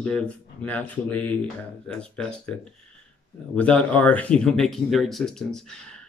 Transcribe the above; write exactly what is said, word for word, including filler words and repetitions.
Live naturally as, as best that uh, without our, you know, making their existence.